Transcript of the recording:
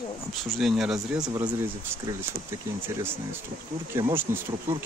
Обсуждение разреза. В разрезе вскрылись вот такие интересные структурки. Может, не структурки.